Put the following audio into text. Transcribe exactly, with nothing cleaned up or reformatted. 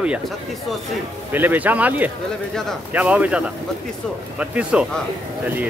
भैया? छत्तीस सौ अस्सी। पहले बेचा माल ये? पहले बेचा था। क्या भाव बेचा था? बत्तीस सौ। बत्तीस सौ। हाँ। चलिए।